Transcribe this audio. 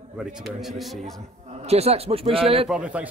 ready to go into the season. Cheers, Sex. Much appreciated. No problem. Thanks.